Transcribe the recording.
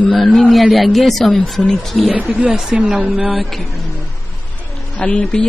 Nini yale ya gesi wamemfunikia. Nilipigiwa simu na mume wake, alinipigia.